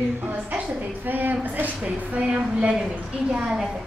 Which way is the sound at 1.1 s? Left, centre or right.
Right.